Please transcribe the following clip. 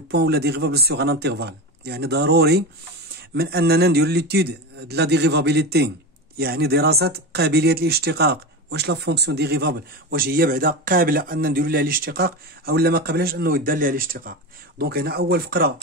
Point ولا dérivable sur un intervalle، يعني ضروري من اننا ندير l'étude de la dérivabilité، يعني دراسة قابلية الاشتقاق، واش la fonction dérivable، واش هي بعدا قابله ان نديرو لها الاشتقاق أو لا ما قابلاش انه يدار لها الاشتقاق. Donc هنا أول فقره.